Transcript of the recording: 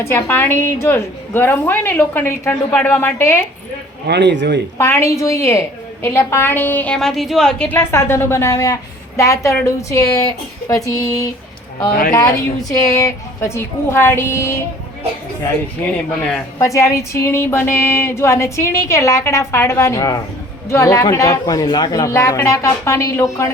પછી આ પાણી જો ગરમ હોય ને લોખંડ, એટલે ઠંડુ પાડવા માટે પાણી જોઈએ. પાણી જોઈએ. એટલે પાણી એમાંથી જો આ કેટલા સાધનો બનાવ્યા. દાંતરડું છે, પછી ધારિયું છે, પછી કુહાડી. પછી આવી છીણી બને. પછી આવી છીણી બને. જો આને છીણી કે લાકડા ફાડવાની. હા. જો આ લાકડા લોખંડ કાપવાની, લાકડા. લાકડા કાપવાની, લોખંડ.